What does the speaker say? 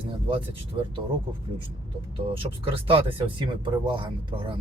2024 року включно. Тобто, щоб скористатися всіми перевагами програми.